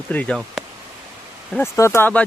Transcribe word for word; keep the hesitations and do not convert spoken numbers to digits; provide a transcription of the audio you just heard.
ઉતરી જાઉં. રસ્તો તો આ બાજુ.